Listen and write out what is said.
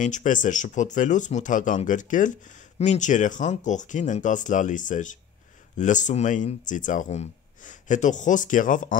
Ինչպես էր շփոթվելուց մութական գրկել, մինչ երեխան կողքին ընկած լալիս էր։ Լսում էին, ծիծաղում։ Հետո խոսք եղավ։